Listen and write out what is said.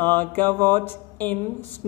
Covered in.